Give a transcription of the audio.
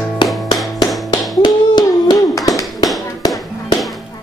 Woo!